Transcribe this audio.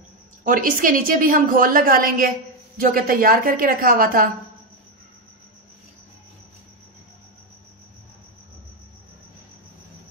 और इसके नीचे भी हम घोल लगा लेंगे जो कि तैयार करके रखा हुआ था।